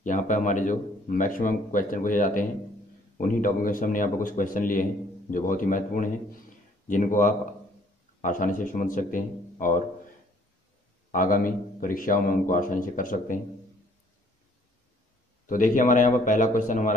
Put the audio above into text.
यहाँ पर हमारे जो मैक्सिमम क्वेश्चन पूछे जाते हैं उन्हीं टॉपिक में से हमने यहाँ पर कुछ क्वेश्चन लिए हैं जो बहुत ही महत्वपूर्ण हैं, जिनको आप आसानी से समझ सकते हैं और आगामी परीक्षाओं में उनको आसानी से कर सकते हैं। तो देखिए हमारे यहाँ पर पहला क्वेश्चन हमारा।